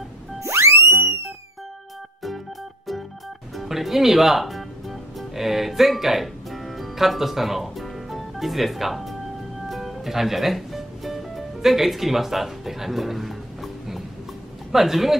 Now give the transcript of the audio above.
これ意味は、前回カットしたのいつですかって感じやね。前回いつ切りましたって感じやね。うん。まあ自分が